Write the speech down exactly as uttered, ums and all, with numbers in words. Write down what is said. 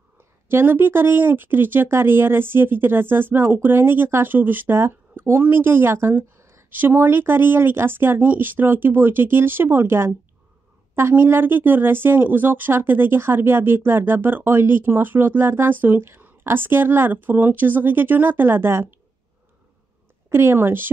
Janubiy Koreyaning fikricha, Koreya Rossiya Federatsiyasi bilan Ukrainaga qarshi urushda o'n mingga yaqin Shimoliy koreyalik askarning ishtiroki bo'yicha kelishib olgan. Taxminlarga ko'ra, Rossiyaning Uzoq Sharqidagi harbiy obyektlarda bir oylik mashg'ulotlardan so'ng askarlar front chizig'iga jo'natiladi. Kreml.